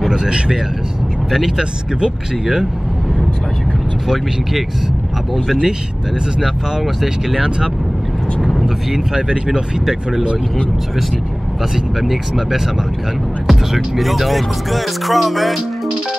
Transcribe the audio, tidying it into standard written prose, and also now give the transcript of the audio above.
Oder sehr schwer ist. Wenn ich das gewuppt kriege, freue ich mich einen Keks. Aber und wenn nicht, dann ist es eine Erfahrung, aus der ich gelernt habe. Und auf jeden Fall werde ich mir noch Feedback von den Leuten holen, um zu wissen, was ich beim nächsten Mal besser machen kann. Drückt mir die Daumen. What's good? It's Chrome, man.